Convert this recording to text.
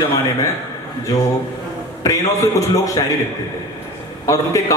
जमाने में जो ट्रेनों से कुछ लोग शायरी लिखते थे और उनके।